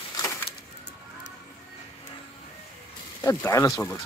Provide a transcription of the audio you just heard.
That dinosaur looks